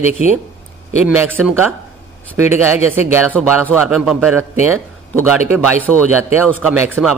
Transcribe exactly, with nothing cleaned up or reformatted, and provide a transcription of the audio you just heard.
देखिए ये मैक्सिमम का स्पीड का है, जैसे ग्यारह सौ बारह सौ R P M pump पे रखते हैं तो गाड़ी पे बाईस सौ हो जाते हैं, उसका मैक्सिमम।